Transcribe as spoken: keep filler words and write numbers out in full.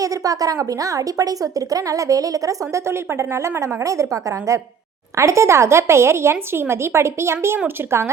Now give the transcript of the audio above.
எதிர்பார்க்குறாங்க அப்படின்னா அடிப்படை சொத்து இருக்கிற, நல்ல வேலையில் இருக்கிற, சொந்த தொழில் பண்ணுற நல்ல மணமகனை எதிர்பார்க்குறாங்க. அடுத்ததாக பெயர் என் ஸ்ரீமதி, படிப்பு எம்பிஏ முடிச்சிருக்காங்க.